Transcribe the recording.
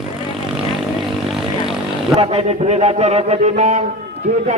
Apakah ini Predator atau Dimang? Kita